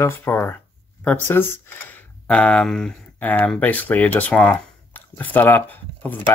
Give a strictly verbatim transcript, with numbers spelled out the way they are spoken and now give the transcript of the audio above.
For purposes. Um, and basically you just wanna lift that up, put the back.